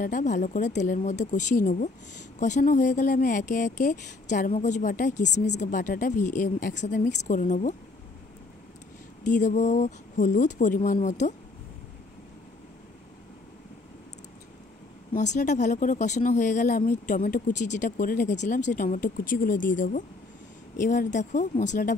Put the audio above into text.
ভালো করে তেলের মধ্যে কষিয়ে নেবো। কষানো হয়ে গেলে আমি একে একে চারমগজ বাটা, কিশমিশ বাটাটা একসাথে মিক্স করে নেবো। দিয়ে দেবো হলুদ পরিমাণ মতো। মশলাটা ভালো করে কষানো হয়ে গেলে আমি টমেটো কুচি যেটা করে রেখেছিলাম সেই টমেটো কুচিগুলো দিয়ে দেবো। এবার দেখো মশলাটা।